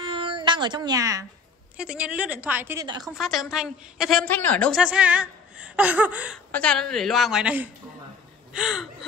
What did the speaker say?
Đang ở trong nhà, thế tự nhiên lướt điện thoại, thế điện thoại không phát ra âm thanh, thế thấy âm thanh nó ở đâu xa xa. Hóa ra nó để loa ngoài này.